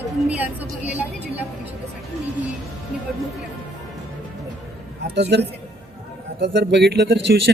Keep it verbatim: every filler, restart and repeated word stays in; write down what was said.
मी अर्ज भरलेला आहे जिल्हा परिषदेसाठी. मी ही निवडणूक लढवणार. आता जर आता जर बघितलं तर शिवसेना.